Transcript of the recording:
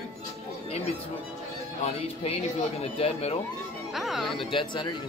In between, on each pane, if you look in the dead middle, Oh. look in the dead center, you can